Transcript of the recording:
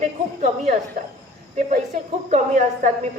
ते खूप कमी असतात, ते पैसे खूप कमी असतात. मी.